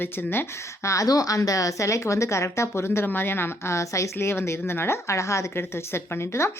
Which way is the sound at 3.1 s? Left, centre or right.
Left.